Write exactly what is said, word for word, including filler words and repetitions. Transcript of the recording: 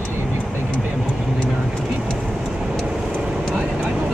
See if you, they can bamboozle the American people. I, I know.